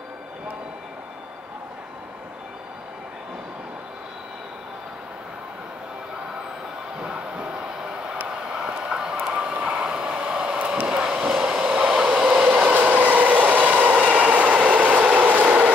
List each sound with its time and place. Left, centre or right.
7.0 s a sound: centre
8.5 s train: centre
9.2 s vehicle: right
12.2 s train: centre
12.4 s train: right